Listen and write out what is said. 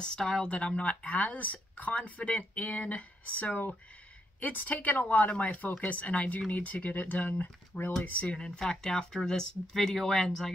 Style that I'm not as confident in. So it's taken a lot of my focus and I do need to get it done really soon. In fact, after this video ends, I